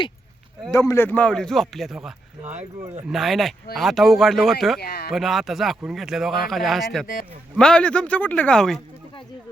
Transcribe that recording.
दमलेत माऊली, झोपल्यात हो का? नाही नाही, आता उघडलं होतं पण आता झाकून घेतलं दोघा, कशा हसत्यात. माऊली, तुमचं कुठलं गाव आहे?